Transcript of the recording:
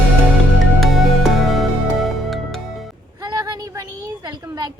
Hello honey bunnies, welcome back.